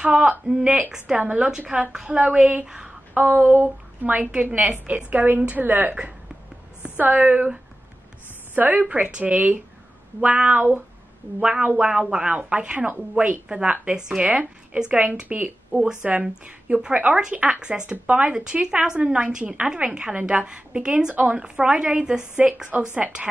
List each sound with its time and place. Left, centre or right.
0.0 s a woman's voice: centre
2.6 s speech: centre
3.3 s a sound: right
4.0 s a woman's voice: right
7.0 s a woman's voice: right
8.5 s a woman's voice: right; by 14.2 s centre
14.2 s a woman's voice: right
15.7 s a woman's voice: centre
22.7 s a woman's voice: right